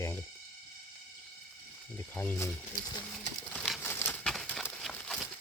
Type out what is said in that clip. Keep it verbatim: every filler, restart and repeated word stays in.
ดงเลย นี่ขาใหญ่